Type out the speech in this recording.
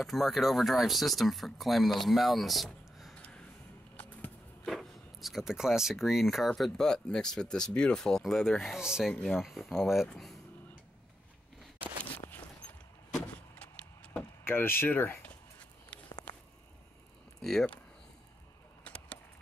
Aftermarket overdrive system for climbing those mountains. It's got the classic green carpet, but mixed with this beautiful leather sink, you know, all that. Got a shitter. Yep.